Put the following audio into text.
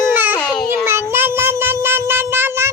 한 입만 나나나나나나나.